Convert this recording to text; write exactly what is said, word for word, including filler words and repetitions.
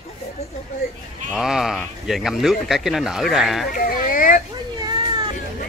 Đó, về ngâm nước cái cái nó nở ra. Đẹp.